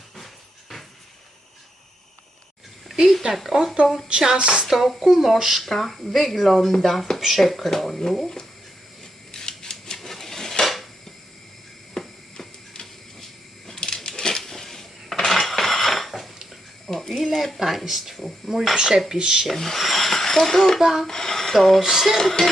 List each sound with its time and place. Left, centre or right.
3.3 s speech: centre
4.4 s speech: right
5.0 s speech: centre
9.3 s dishes: centre
11.9 s a sound: centre
13.7 s dishes: centre
16.8 s a sound: centre
18.4 s speech: centre
19.5 s speech: centre
19.8 s a sound: centre
20.7 s speech: centre
21.1 s speech: centre
21.8 s speech: centre
22.2 s speech: centre